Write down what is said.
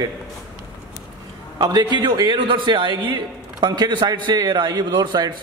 अब देखिए जो एयर उधर से आएगी, पंखे के साइड से एयर आएगी, ब्लोअर साइड।